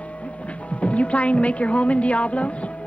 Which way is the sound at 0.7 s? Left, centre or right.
Left.